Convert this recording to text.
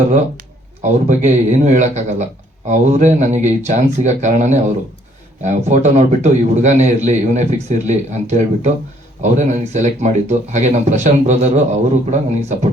ಅವ್ರ ಬಗ್ಗೆ ಏನೂ ಹೇಳೋಕ್ಕಾಗಲ್ಲ. ಅವರೇ ನನಗೆ ಈ ಚಾನ್ಸ್ ಸಿಗೋ ಕಾರಣನೇ ಅವರು. ಫೋಟೋ ನೋಡಿಬಿಟ್ಟು ಈ ಹುಡುಗನೇ ಇರಲಿ, ಇವನೇ ಫಿಕ್ಸ್ ಇರಲಿ ಅಂತ ಹೇಳ್ಬಿಟ್ಟು ಅವರೇ ನನಗೆ ಸೆಲೆಕ್ಟ್ ಮಾಡಿದ್ದು. ಹಾಗೆ ನಮ್ಮ ಪ್ರಶಾಂತ್ ಬ್ರದರು, ಅವರು ಕೂಡ ನನಗೆ ಸಪೋರ್ಟ್.